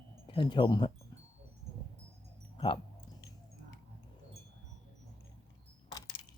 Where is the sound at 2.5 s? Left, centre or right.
Left.